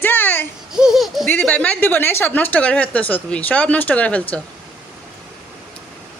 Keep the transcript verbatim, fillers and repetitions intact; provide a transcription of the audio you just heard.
যায় দিদি ভাই মাইর দিব না, সব নষ্ট করে ফেলতেছো তুমি, সব নষ্ট করে ফেলছো।